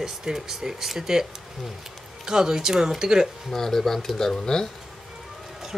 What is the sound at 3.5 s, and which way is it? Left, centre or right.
Speech, centre.